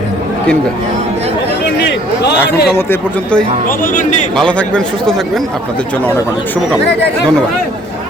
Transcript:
কিনবেন। এখনকার মতো এ পর্যন্তই। ভালো থাকবেন, সুস্থ থাকবেন। আপনাদের জন্য অনেক অনেক শুভকামনা। ধন্যবাদ।